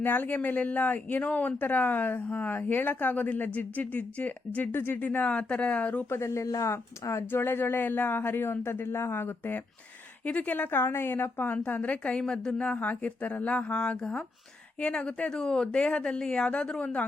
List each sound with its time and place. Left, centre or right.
0.0 s speech: left
4.7 s speech: left
4.9 s speech: left
6.1 s speech: left
7.3 s speech: left
10.2 s speech: left